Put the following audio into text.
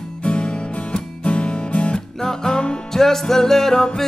Now I'm just a little bit.